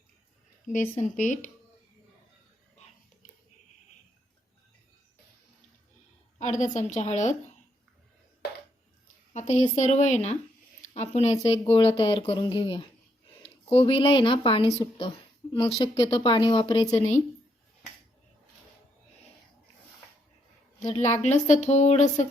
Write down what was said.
बेसन पीठ, अर्धा चमचा हळद. आता हे सर्व आहे ना आपण याचा एक गोळा तयार करून घेऊया. कोबीला आहे ना पाणी सुटतं, मग शक्यतो पाणी वापरायचं नाही. जर लागलंच तर थोडंसं.